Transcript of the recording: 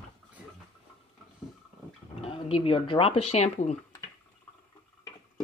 I'll give you a drop of shampoo.